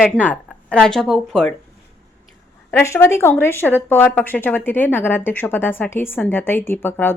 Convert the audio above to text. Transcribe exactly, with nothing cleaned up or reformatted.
लढणार राजाभाऊ फड. राष्ट्रवादी काँग्रेस शरद पवार पक्षाच्या वतीने नगराध्यक्षपदासाठी संध्याताई दीपकराव.